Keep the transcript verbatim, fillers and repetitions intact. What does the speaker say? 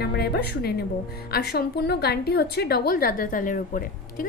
আমরা এবার শুনে নেব। আর সম্পূর্ণ গানটি হচ্ছে ডবল দাদরা তালের উপরে, ঠিক আছে?